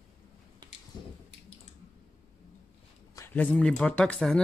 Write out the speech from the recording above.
لازم لي بوتوكس هنا.